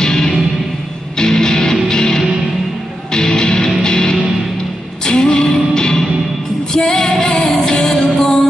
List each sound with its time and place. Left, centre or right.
0.0 s music: centre